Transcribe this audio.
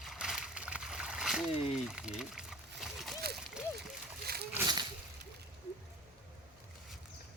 এই যে।